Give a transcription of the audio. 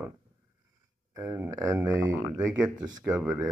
And they get discovered.